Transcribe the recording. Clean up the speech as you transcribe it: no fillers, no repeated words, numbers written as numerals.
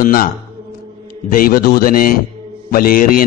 ദൈവദൂതനെ Valerian.